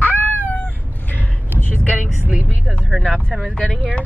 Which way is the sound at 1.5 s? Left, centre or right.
Left.